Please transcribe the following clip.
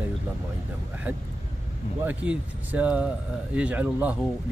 يظلم عنده أحد، وأكيد سيجعل الله.